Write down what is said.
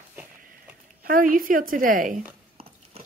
How do you feel today?